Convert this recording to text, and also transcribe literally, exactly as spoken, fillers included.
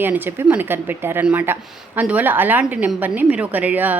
అని చెప్పి మనకు కనిపెట్టారనమాట. అందువల్ల అలాంటి నెంబర్ని మీరు ఒక.